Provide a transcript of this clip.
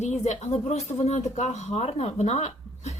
Зрізи, але просто вона така гарна. Вона.